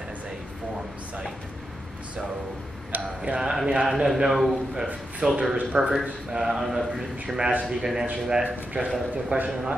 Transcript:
As a forum site. So. Yeah, I mean, I know no filter is perfect. I don't know if Mr. Mass, if you can answer that, address that question or not.